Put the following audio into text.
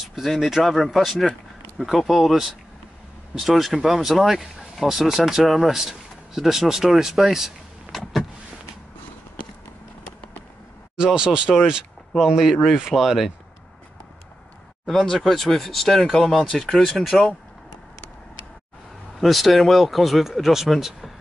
Between the driver and passenger with cup holders and storage compartments alike. Also the centre armrest, there's additional storage space. There's also storage along the roof lining. The van's equipped with steering column mounted cruise control. And the steering wheel comes with adjustment.